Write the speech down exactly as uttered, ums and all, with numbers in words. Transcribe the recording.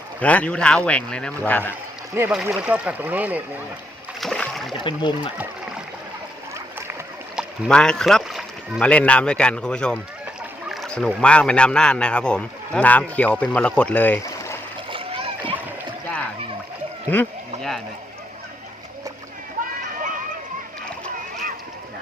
ฮะ นิ้วเท้าแหว่งเลยนะมันกัดอ่ะ นี่บางทีมันชอบกัดตรงนี้เนี่ยเนี่ย มันจะเป็นวงอ่ะ มาครับ มาเล่นน้ำด้วยกันคุณผู้ชม สนุกมากแม่น้ำน่านนะครับผม น้ำเขียวเป็นมรกตเลย หญ้าพี่ หืม มีหญ้าด้วย